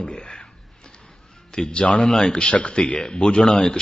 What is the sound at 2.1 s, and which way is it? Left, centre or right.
Speech, centre.